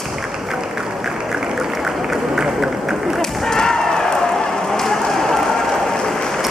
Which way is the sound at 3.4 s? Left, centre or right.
Centre.